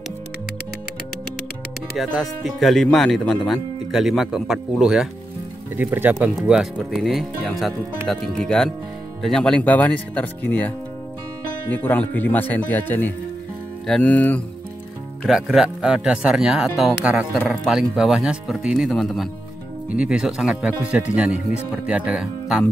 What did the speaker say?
Ini di atas 35 nih teman-teman, 35 ke 40 ya. Jadi bercabang dua seperti ini, yang satu kita tinggikan dan yang paling bawah ini sekitar segini ya. Ini kurang lebih 5 cm aja nih. Dan gerak-gerak dasarnya atau karakter paling bawahnya seperti ini teman-teman. Ini besok sangat bagus jadinya nih. Ini seperti ada